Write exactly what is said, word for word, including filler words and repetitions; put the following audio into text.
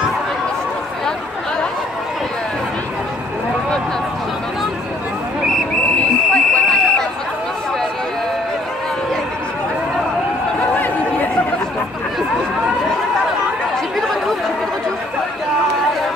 J'ai plus de retour, j'ai plus de retour.